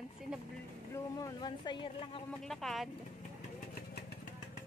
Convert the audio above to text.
Once in a blue moon. Once a year lang ako maglakad.